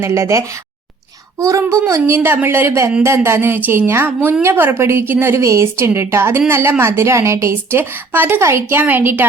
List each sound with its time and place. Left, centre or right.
0.0 s a child's voice: right
2.0 s a woman's voice: right
8.8 s a woman's voice: right